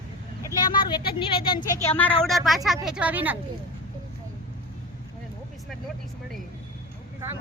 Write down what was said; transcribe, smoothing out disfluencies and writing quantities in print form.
એટલે અમારું એક જ નિવેદન છે કે અમારા ઓર્ડર પાછા ખેંચવા વિનંતી. ઓફિસમાં નોટિસ મળે.